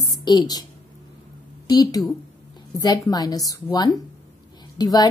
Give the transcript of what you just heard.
Age T2 Z minus 1 divided.